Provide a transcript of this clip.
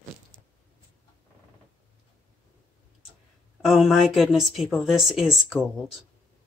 Oh my goodness, people, this is gold.